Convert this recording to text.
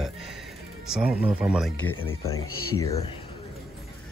So I don't know if I'm gonna get anything here.